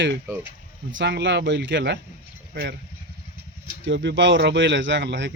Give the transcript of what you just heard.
हो. चांगला बैल केला पैर. तो बी बावरा बैल आहे चांगला आहे.